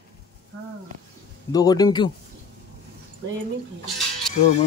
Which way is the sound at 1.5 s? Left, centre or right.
Centre.